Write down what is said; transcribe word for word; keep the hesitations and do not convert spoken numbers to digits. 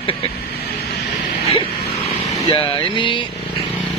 Ya, ini.